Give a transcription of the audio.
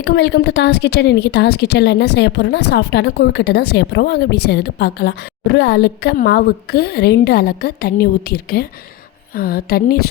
Welcome to Tha's kitchen. இன்றைக்கி தாஸ் கிச்சனில் என்ன செய்ய போகிறோன்னா சாஃப்டான கொழுக்கட்டை தான் செய்ய போகிறோம். வாங்க எப்படி செய்கிறது பார்க்கலாம். ஒரு அழுக்க மாவுக்கு 2 அலக்க தண்ணி ஊற்றிருக்கேன். தண்ணி.